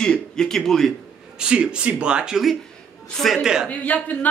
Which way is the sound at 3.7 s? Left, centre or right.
Left.